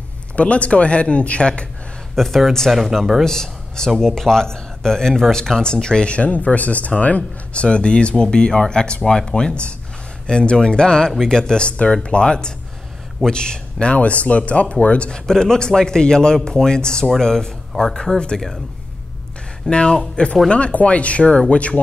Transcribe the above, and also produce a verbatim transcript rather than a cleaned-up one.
But let's go ahead and check the third set of numbers. So we'll plot the inverse concentration versus time. So these will be our X Y points. In doing that, we get this third plot, which now is sloped upwards, but it looks like the yellow points sort of are curved again. Now, if we're not quite sure which one